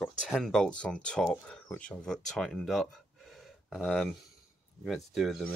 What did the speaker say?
Got 10 bolts on top, which I've tightened up. You meant to do them